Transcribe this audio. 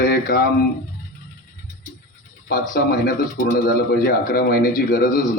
हे काम 5-6 महिन्यातच पूर्ण झालं पाहिजे, 11 महिन्याची गरजच.